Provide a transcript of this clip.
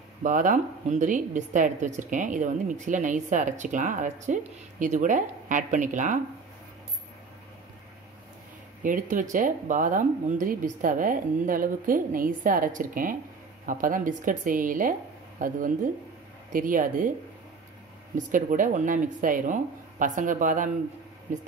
பாதாம், முந்திரி, பிஸ்தா எடுத்து வச்சுருக்கேன். இதை வந்து மிக்சியில் நைஸாக அரைச்சிக்கலாம். அரைச்சி இது கூட ஆட் பண்ணிக்கலாம். எடுத்து வச்ச பாதாம், முந்திரி, பிஸ்தாவை இந்த அளவுக்கு நைஸாக அரைச்சிருக்கேன். அப்போ தான் பிஸ்கட் செய்யல அது வந்து தெரியாது. பிஸ்கட் கூட ஒன்றா மிக்ஸ் ஆயிரும். பசங்க பாதாம் பிஸ்தா.